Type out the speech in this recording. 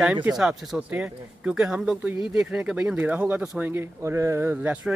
Time के हिसाब से सोते हैं, क्योंकि हम लोग तो यही देख रहे हैं कि भाई अंधेरा होगा तो सोएंगे और रेस्टोरेंट।